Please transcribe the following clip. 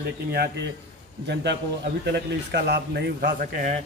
लेकिन यहाँ के जनता को अभी तक इसका लाभ नहीं उठा सके हैं।